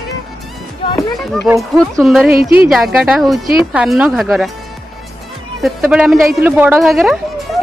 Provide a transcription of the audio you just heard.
ବହୁତ ସୁନ୍ଦର ହେଇଛି ଜାଗାଟା। ହେଉଛି ସାନ ଘାଗରା। ସେତେବେଳେ ଆମେ ଯାଇଥିଲୁ ବଡ଼ ଘାଗରା।